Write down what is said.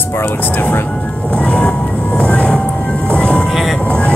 Bar looks different.